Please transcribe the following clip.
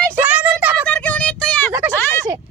तू आणून बाजार घेऊन येतो या. तुझं कशाचे पैसे?